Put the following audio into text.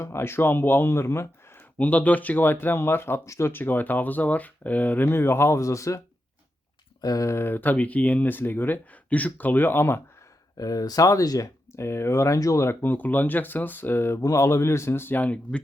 Şu an bu alınır mı? Bunda 4 GB RAM var. 64 GB hafıza var. RAM'i ve hafızası tabii ki yeni nesile göre düşük kalıyor ama sadece öğrenci olarak bunu kullanacaksanız bunu alabilirsiniz. Yani.